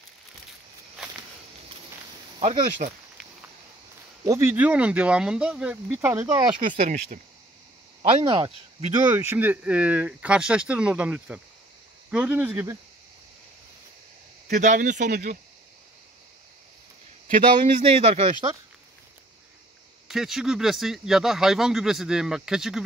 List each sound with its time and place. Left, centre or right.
2.3 s a sound: right
2.8 s speech: right
4.2 s speech: centre
6.8 s speech: right
8.2 s speech: right
9.1 s speech: centre
14.6 s speech: right
17.3 s speech: right
20.1 s speech: centre